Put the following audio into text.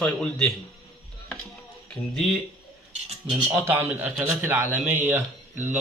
يقول دهن، لكن دي من أطعم الأكلات العالمية اللي.